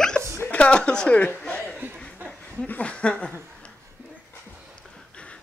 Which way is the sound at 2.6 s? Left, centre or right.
Centre.